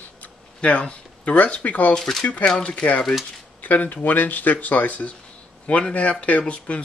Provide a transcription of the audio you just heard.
Now, the recipe calls for 2 pounds of cabbage cut into 1-inch thick slices, 1.5 tablespoons